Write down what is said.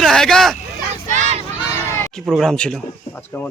रहेगा। কি প্রোগ্রাম ছিল? আজকে?